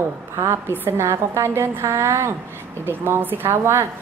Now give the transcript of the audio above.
ภาพปริศนาของการเดินทาง เด็กๆมองสิคะว่า